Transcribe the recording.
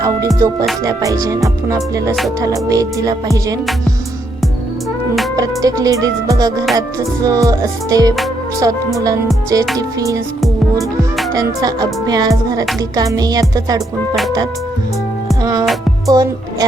आवडी जोपासल्या पाहिजे. आपण आपल्याला स्वतःला वेळ दिला पाहिजे. प्रत्येक लेडीज बघा घरातच असते, मुलांचे टिफिन, स्कूल, त्यांचा अभ्यास, घरातली कामे यातच अडकून पडतात. पण.